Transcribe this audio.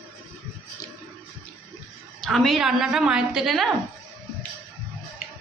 আমি এই রান্নাটা মায়ের থেকে না।